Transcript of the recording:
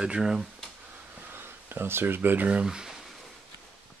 Bedroom, downstairs bedroom.